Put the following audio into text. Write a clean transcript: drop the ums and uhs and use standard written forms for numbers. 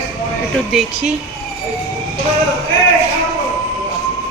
একটু দেখি।